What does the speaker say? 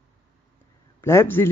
Bleiben Sie.